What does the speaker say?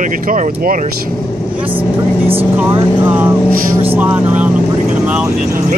A good car with waters. Yes, pretty decent car. We were sliding around a pretty good amount. And